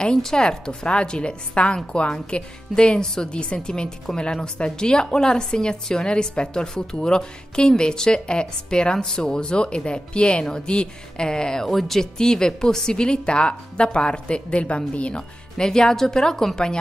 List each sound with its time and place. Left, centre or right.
0.0 s speech: centre